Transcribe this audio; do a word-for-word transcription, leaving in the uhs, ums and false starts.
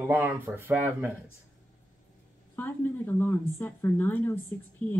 Alarm for five minutes. Five minute alarm set for nine oh six p m.